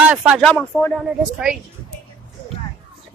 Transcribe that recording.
If I drop my phone down there, that's crazy.